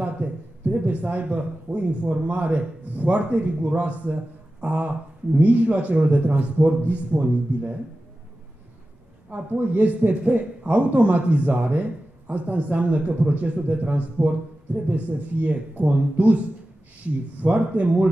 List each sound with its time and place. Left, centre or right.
0.0 s a man's voice: right
9.3 s a man's voice: right
17.4 s speech: right